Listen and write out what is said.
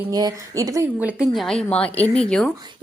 இதுவே உங்களுக்கு நியாயமா? என்னையும்